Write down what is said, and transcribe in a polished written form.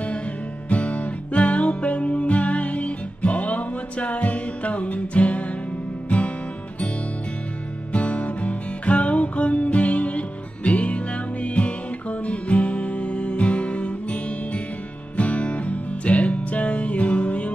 แล้วเป็นไง พอหัวใจต้องเจ็บ เขาคนดีมีแล้วมีคนอื่น เจ็บใจอยู่ยัง